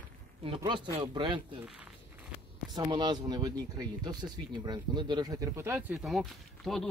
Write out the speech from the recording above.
Не просто бренд самоназваний в одній країні, то всесвітній бренд. Вони дорожать репутацією, тому то.